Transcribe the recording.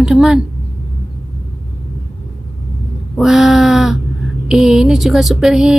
Teman-teman. Wah, ini juga superhero.